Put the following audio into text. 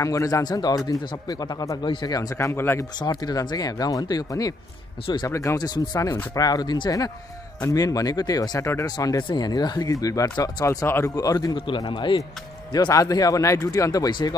काम गर्न जान्छ नि त, अरू दिन त सबै कता कता गइसकेको हुन्छ कामको लागि, सहरतिर जान्छ क्या, यहाँ गाउँ हो नि त यो पनि। सो हिसाबले गाउँ चाहिँ सुनसानै हुन्छ प्रायः अरू दिन चाहिँ होइन। अनि मेन भनेको त्यही हो, स्याटरडे र सन्डे चाहिँ यहाँनिर अलिकति भिडभाड चल्छ अरू दिनको तुलनामा है। जे होस् आजदेखि अब नाइट ड्युटी अन्त भइसकेको।